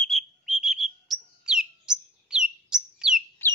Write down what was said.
(no speech)